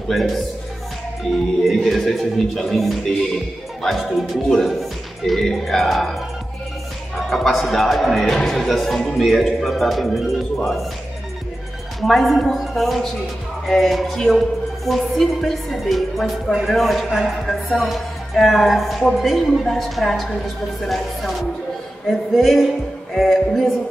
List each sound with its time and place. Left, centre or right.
0.1 s speech: centre
1.6 s speech: centre
7.2 s speech: centre
12.0 s speech: centre